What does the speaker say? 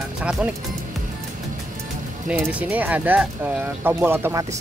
Sangat unik. Nih di sini ada tombol otomatis.